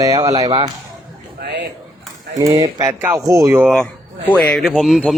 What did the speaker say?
แล้วอะไรวะ มี8-9คู่อยู่ คู่เอกที่ผม